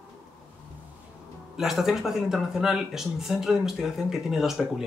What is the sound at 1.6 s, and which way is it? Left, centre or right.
Speech, centre.